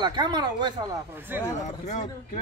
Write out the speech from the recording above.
¿La cámara o es a la Francina? Creo.